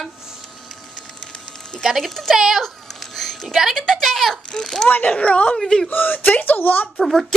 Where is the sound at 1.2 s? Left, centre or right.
Centre.